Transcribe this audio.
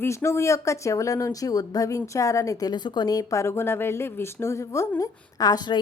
విష్ణువు యొక్క చెవుల నుంచి ఉద్భవించారని తెలుసుకొని పరుగున వెళ్ళి విష్ణువుని.